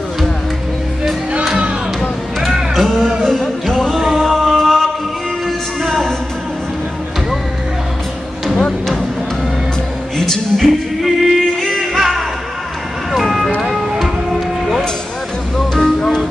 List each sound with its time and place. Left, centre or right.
2.7 s music: centre
4.4 s chant: centre
8.5 s music: left
10.1 s music: centre
11.0 s music: centre
15.5 s music: centre